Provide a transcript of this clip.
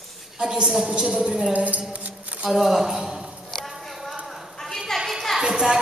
A quien se la escuché por primera vez, Aroa Vázquez. Aquí está, aquí está. Que está.